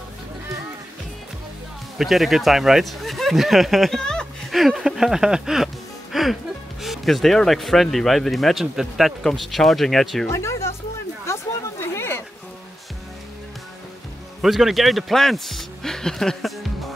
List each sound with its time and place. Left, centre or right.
2.0 s speech: centre
6.1 s music: centre
6.8 s speech: centre
10.2 s speech: left
11.3 s a sound: left
14.4 s speech: centre